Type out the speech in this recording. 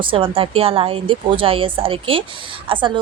7:30 అలా అయింది పూజ అయ్యేసరికి. అసలు.